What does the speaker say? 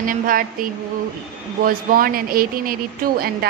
Bharti, who was born in 1882 and